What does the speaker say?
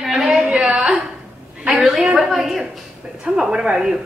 Yeah. I really, what about you? Tell me about what about you?